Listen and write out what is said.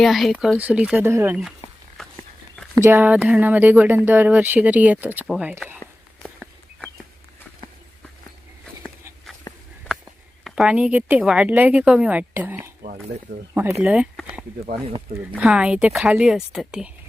हे आहे कळसुलीचं धरण, ज्या धरणामध्ये गोल्डन दरवर्षी तरी येतोच पोहायला. पाणी किती वाढलंय की कमी वाटतं? वाढलंय तर. वाढलंय. तिथे पाणी नसतं कधी. हा, इथे खाली असतं ते.